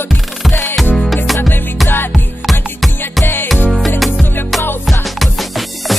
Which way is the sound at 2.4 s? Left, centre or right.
Centre.